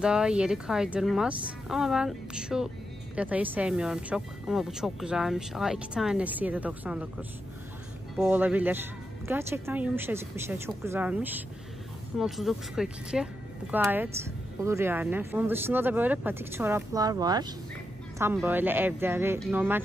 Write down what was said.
Da yeri kaydırmaz. Ama ben şu detayı sevmiyorum çok. Ama bu çok güzelmiş. Aa, iki tanesi 7.99. Bu olabilir. Gerçekten yumuşacık bir şey. Çok güzelmiş. Bu 39.42. Bu gayet olur yani. Onun dışında da böyle patik çoraplar var. Tam böyle evde yani normal.